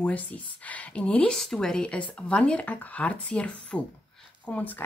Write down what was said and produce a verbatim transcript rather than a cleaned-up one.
Emosies. En hierdie storie is wanneer ek hartseer voel. Kom ons kyk.